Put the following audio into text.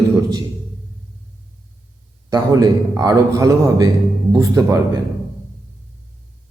ধরছি, তাহলে আরও ভালোভাবে বুঝতে পারবেন।